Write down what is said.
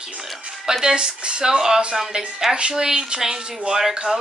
But they're so awesome. They actually change the water color.